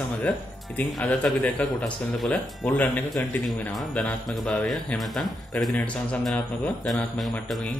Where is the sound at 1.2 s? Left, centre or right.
Centre.